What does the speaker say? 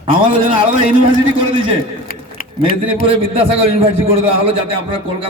আমাদের জন্য আলাদা ইউনিভার্সিটি করে দিয়েছে, মেদিনীপুরে বিদ্যাসাগর ইউনিভার্সিটি করে দেওয়া হলো, যাতে আপনারা কলকাতা।